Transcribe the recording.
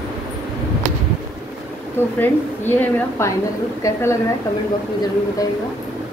तो फ्रेंड्स, ये है मेरा फाइनल लुक। कैसा लग रहा है कमेंट बॉक्स में ज़रूर बताइएगा।